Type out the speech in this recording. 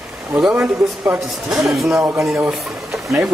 Ogamba nti gospel artist, tunawakanira waffe. Naye.